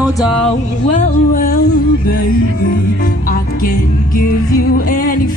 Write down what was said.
Down. Well, well, baby, I can give you any.